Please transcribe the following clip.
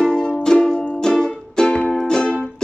(no speech)